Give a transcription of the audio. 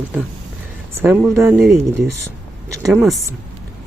Buradan. Sen buradan nereye gidiyorsun? Çıkamazsın.